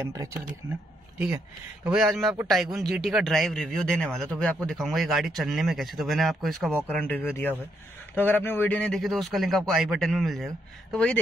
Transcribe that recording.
Temperature देखना, ठीक है। तो भाई आज मैं आपको टाइगुन GT का ड्राइव रिव्यू देने वाला हूँ। तो भाई आपको दिखाऊंगा ये गाड़ी चलने में कैसी। तो मैंने आपको इसका walk around review दिया हुआ है, तो अगर आपने वीडियो नहीं देखी तो उसका लिंक आपको आई बटन में मिल जाएगा, तो वही।